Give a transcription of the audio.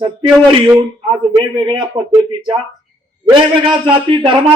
सत्तेवर येऊन आज वेगवेगळ्या पद्धतीच्या वेगवेगळ्या जाती धर्मा.